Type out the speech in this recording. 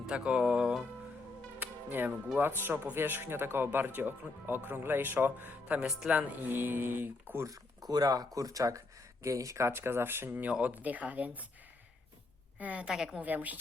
Taką, nie wiem, gładszą powierzchnią, taką bardziej okrąglejszą. Tam jest tlen i kura, kurczak, gęś, kaczka zawsze nie oddycha, więc tak jak mówię, musicie.